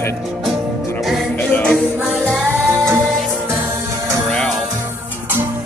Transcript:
When I worked at Corral.